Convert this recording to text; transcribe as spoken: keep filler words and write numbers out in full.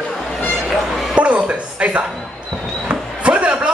Uno, dos, tres. Ahí está. Fuerte el aplauso.